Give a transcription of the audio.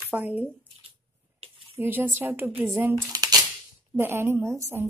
file. You just have to present the animals and